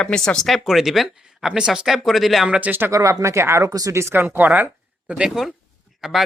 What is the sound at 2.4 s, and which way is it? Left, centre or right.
Speech, right.